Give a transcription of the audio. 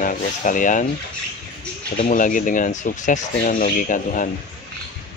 Aku sekalian, ketemu lagi dengan sukses dengan logika Tuhan.